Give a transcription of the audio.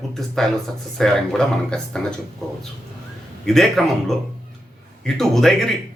పూర్తి స్థాయిలో సక్సెస్ అయ్యారని కూడా మనం ఖచ్చితంగా చెప్పుకోవచ్చు. ఇదే క్రమంలో ఇటు ఉదయగిరి